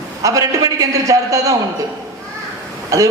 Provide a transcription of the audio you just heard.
அப்ப 2 மணிக்கு எந்திரிச்சு அறுத்தா தான் உண்டு. அது.